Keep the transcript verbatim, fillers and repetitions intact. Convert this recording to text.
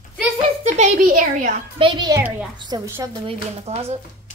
This is the baby area. Baby area. So we shoved the baby in the closet.